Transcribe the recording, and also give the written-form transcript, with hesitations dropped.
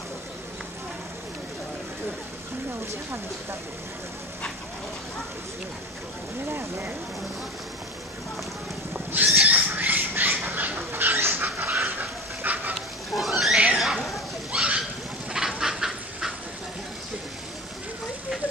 みんなおしゃがみした。上だよね。